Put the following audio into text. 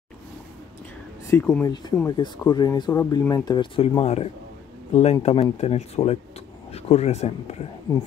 Sì, come il fiume che scorre inesorabilmente verso il mare, lentamente nel suo letto, scorre sempre, un